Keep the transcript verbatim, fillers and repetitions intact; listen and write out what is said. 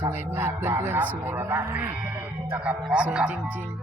สวยมากเพื่อนๆสวยมาก สวยจริงๆ